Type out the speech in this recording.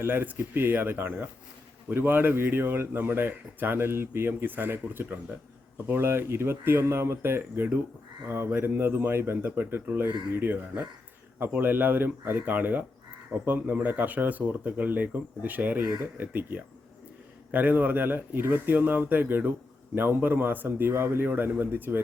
എല്ലാവരും സ്കിപ്പ് ചെയ്യാതെ കാണുക. ഒരുപാട് വീഡിയോകൾ നമ്മുടെ ചാനലിൽ PM കിസാനെ കുറിച്ചിട്ടുണ്ട്. അപ്പോൾ 21-ാമത്തെ ഗഡു വരുന്നതുമായി ബന്ധപ്പെട്ടിട്ടുള്ള ഒരു വീഡിയോ ആണ്. അപ്പോൾ എല്ലാവരും അത് കാണുക. ഒപ്പം നമ്മുടെ കർഷക സുഹൃത്തുക്കളിലേക്കും ഇത് ഷെയർ ചെയ്ത് എത്തിക്കുക. കാര്യമെന്ന് പറഞ്ഞാൽ 21-ാമത്തെ ഗഡു നവംബർ മാസം ദീപാവലിയോടനുബന്ധിച്ച്.